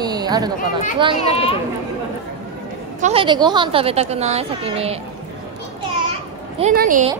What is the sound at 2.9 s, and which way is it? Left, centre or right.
A woman's voice, centre.